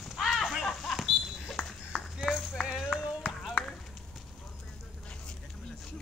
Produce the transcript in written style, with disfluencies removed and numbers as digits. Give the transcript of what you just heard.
¿Qué pedo, mames?